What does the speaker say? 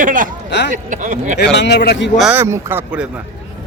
হ্যাঁ? এই মাঙ্গার বেটা কি কয়? হ্যাঁ, মুখ খারাপ করে না।